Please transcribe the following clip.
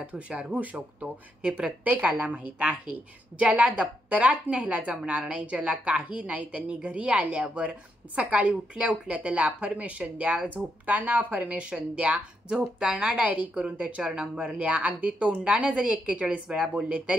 हुशार होऊ शकतो, हे प्रत्येकाला माहीत आहे. ज्याला दप्तरात न्यायला जमणार नाही, ज्याला काही नाही, त्यांनी घरी आल्यावर सकाळी उठल्या उठल्या त्याला अफर्मेशन द्या, झोपताना अफर्मेशन द्या, झोपताना डायरी करून त्याच्यावर नंबर लिहा. अगदी तोंडानं जरी 41 वेळा बोलले तरी.